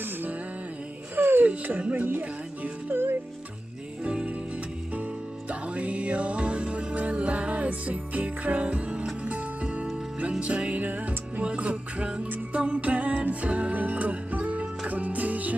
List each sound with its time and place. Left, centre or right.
0.0 s music: right
1.8 s speech: right
2.9 s music: right
4.0 s music: right
5.5 s music: right